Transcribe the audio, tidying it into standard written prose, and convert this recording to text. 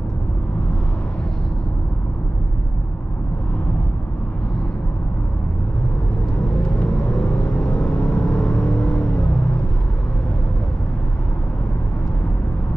(no speech)